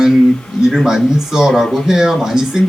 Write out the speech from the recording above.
일을 많이 했어 라고 해야 많이 쓴.